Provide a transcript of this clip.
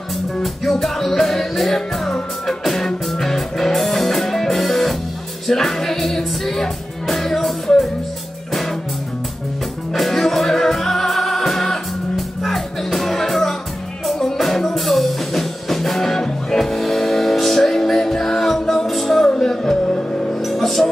You gotta lay me down. Said I can't see it in your face. You ain't right, baby, you ain't right. No, no, no, no, no. Shake me down, don't stir me up. My soul.